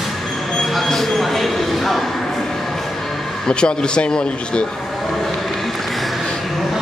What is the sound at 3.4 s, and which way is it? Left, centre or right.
Speech, left.